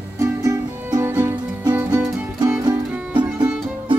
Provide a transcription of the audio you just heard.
(no speech)